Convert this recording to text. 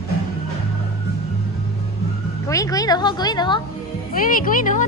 Go in, go in the hall, go in the hall. Wait, wait, go in the hall.